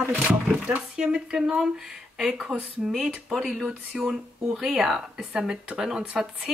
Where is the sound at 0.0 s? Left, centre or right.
Right.